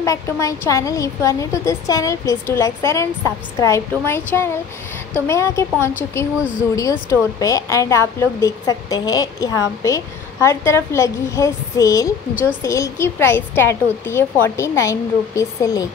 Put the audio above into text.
Back to my channel. If you are new to this channel, please do like, share and subscribe to my channel. तो मैं आके पहुंच चुकी हूँ Zudio store पे and आप लोग देख सकते हैं यहाँ पे हर तरफ लगी है सेल। जो सेल की प्राइस स्टार्ट होती है 49 रुपीज़ से लेकर।